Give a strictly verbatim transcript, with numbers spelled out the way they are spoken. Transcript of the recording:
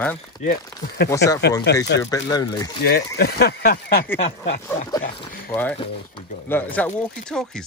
Man. Yeah. What's that for, in case you're a bit lonely? Yeah. Right. What else we got? Look, is that walkie-talkies?